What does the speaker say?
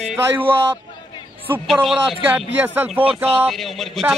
Try हुआ, super over आज का है BSL 4 का।